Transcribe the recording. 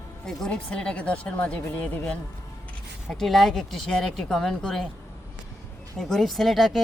এই গরিব ছেলেটাকে দশের মাঝে বিলিয়ে দিবেন। একটি লাইক, একটি শেয়ার, একটি কমেন্ট করে এই গরিব ছেলেটাকে।